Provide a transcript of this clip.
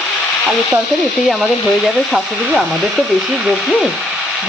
আলুর তরকারি, এতেই আমাদের হয়ে যাবে। শাশুড়ি আমাদের তো বেশি লোক নেই।